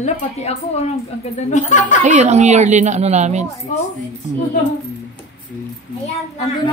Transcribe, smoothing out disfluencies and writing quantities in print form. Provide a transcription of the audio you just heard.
Wala, pati ako, ano, ang ganda na. Ayun, ang yearly na ano namin. Oh. Andun.